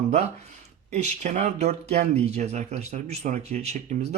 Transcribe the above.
Da eşkenar dörtgen diyeceğiz arkadaşlar. Bir sonraki şeklimizde.